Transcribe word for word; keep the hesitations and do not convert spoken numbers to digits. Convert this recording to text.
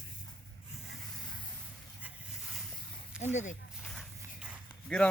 এমনি দে। গ্রাম।